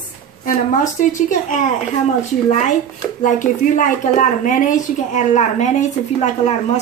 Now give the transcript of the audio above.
And the mustard, you can add how much you like. Like if you like a lot of mayonnaise, you can add a lot of mayonnaise. If you like a lot of mustard,